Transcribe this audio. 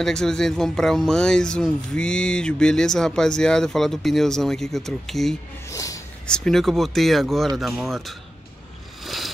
Vamos para mais um vídeo, beleza, rapaziada? Falar do pneuzão aqui que eu troquei. Esse pneu que eu botei agora da moto.